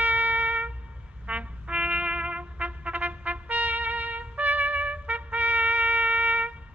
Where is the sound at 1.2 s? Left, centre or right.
Right.